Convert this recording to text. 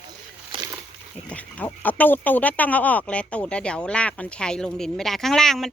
ไปจ้ะเอาตูดแล้วต้องเอาออกเลยตูดแล้วเดี๋ยวรากมันชัยลงดินไม่ได้ข้างล่างมัน